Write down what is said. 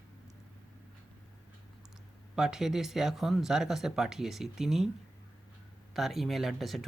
পাঠিয়ে দিয়েছি। এখন যার কাছে পাঠিয়েছি তিনি তার ইমেল অ্যাড্রেসে।